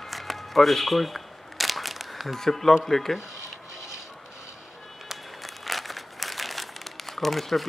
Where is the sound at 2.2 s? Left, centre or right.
Centre.